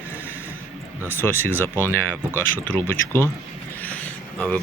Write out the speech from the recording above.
Насосик заповняє поки що трубочку. А ви